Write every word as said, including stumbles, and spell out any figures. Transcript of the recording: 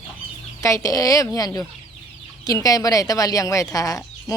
ไก่เต็มเฮียนอยู่ กินไก่บ่ได้แต่ว่าเลี้ยงไว้ท่าหมู่